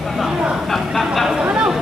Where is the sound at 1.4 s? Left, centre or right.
Right.